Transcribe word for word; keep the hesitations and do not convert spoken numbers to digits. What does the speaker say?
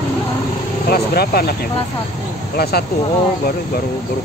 Kelas berapa anaknya? Kelas satu. Kelas satu. Oh, baru baru baru.